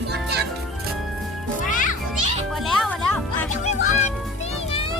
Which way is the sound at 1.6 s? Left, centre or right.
Centre.